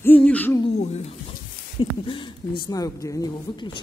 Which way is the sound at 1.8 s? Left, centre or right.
Left.